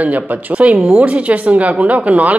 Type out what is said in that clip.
అని చెప్పొచ్చు. సో ఈ మూడు సిచ్యువేషన్ కాకుండా ఒక 4